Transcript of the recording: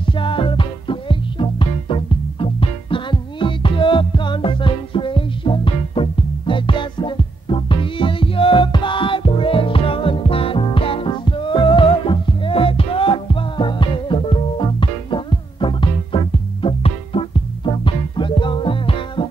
Vacation. I need your concentration. Just to feel your vibration at that soul shaker party. We're gonna have a